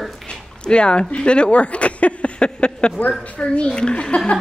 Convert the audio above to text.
Yeah, did it work? Worked for me.